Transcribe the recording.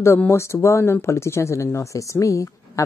The most well-known politicians in the Northeast, me,